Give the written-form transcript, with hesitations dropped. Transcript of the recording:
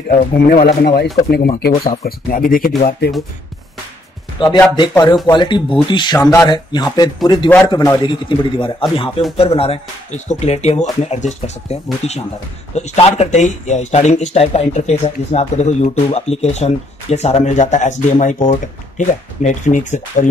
घूमने वाला बना हुआ है, इसको अपने घुमा के वो साफ कर सकते हैं। अभी देखिए दीवार पे वो, तो अभी आप देख पा रहे हो क्वालिटी बहुत ही शानदार है। यहाँ पे पूरी दीवार पे बना हुआ, देखिए कितनी बड़ी दीवार है। अब यहाँ पे ऊपर बना रहे हैं तो इसको क्लियरिटी है वो अपने एडजस्ट कर सकते हैं, बहुत ही शानदार है। तो स्टार्ट करते ही स्टार्टिंग इस टाइप का इंटरफेस है जिसमें आपको देखो यूट्यूब एप्लीकेशन ये सारा मिल जाता है, HDMI port, ठीक है, नेटफ्लिक्स और।